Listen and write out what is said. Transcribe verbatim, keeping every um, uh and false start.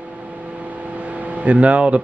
And now the